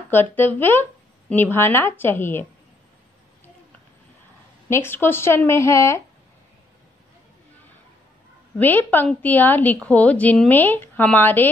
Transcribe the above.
कर्तव्य निभाना चाहिए। नेक्स्ट क्वेश्चन में है, वे पंक्तियाँ लिखो जिनमें हमारे